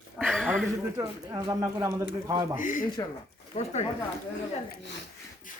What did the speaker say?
আরো বেশি কিছু রান্না করে আমাদেরকে খাওয়াবা। ইনশাআল্লাহ।